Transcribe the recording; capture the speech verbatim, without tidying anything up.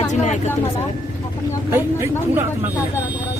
मी ऐकत तुम्ही सगळे. आपण.